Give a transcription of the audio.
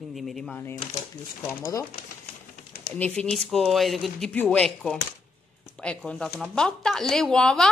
Quindi mi rimane un po' più scomodo. Ne finisco di più, ecco. Ecco, ho dato una botta. Le uova.